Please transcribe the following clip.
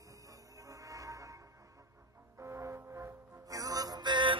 You have been.